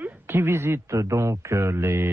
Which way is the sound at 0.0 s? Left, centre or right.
Right.